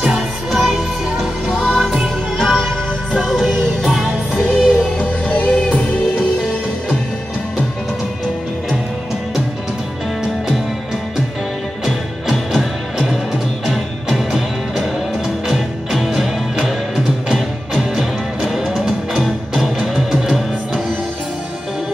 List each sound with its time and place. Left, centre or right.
0.0 s music: centre
4.9 s music: left
11.8 s music: centre